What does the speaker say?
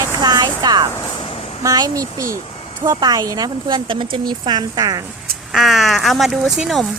คล้ายๆกับ ไม้มีปีกทั่วไปนะเพื่อนๆ แต่มันจะมีความต่าง เอามาดูสิหนุ่ม